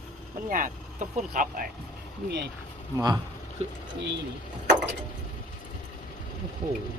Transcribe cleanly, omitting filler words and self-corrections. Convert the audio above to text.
มันยากกับคนขับไอ้เมีย มา คือ มีหลี โอ้โห